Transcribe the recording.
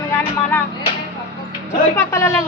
కానీ మన చుట్టుపక్కల.